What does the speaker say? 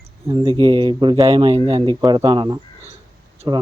అందుకే ఇప్పుడు గాయమైంది, అందుకే పడతాను. చూడండి.